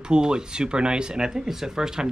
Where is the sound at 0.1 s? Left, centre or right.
Right.